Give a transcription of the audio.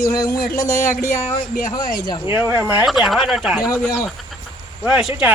હું એટલે લઈ આગળ આવ્યો, બેહો, આવી જાઓ. એવું હે, મારે બેહવાનો તાર. બેહો બેહો. ઓય, શું ચાલે?